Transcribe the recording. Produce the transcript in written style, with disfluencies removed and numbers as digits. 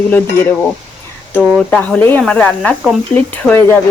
দিয়ে দেবো। তো তাহলেই আমার রান্না কমপ্লিট হয়ে যাবে।